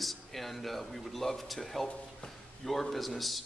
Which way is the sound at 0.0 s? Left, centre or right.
Centre.